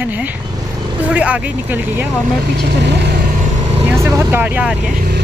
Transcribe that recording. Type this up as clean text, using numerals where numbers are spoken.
है तो थोड़ी आगे निकल गई है और मैं पीछे चल रही हूँ। यहाँ से बहुत गाड़ियाँ आ रही हैं।